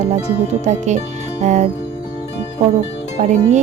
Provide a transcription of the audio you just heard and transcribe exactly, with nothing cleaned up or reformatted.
যেহেতু তাকে পরপারে নিয়ে।